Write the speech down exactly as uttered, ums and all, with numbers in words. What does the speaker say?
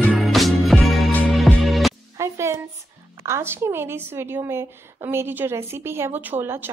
Hi friends, आज की मेरी इस वीडियो में मेरी जो रेसिपी है वो छोला।